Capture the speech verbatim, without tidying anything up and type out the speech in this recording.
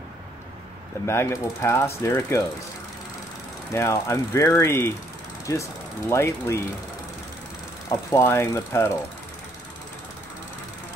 The magnet will pass. There it goes. Now I'm very just lightly applying the pedal.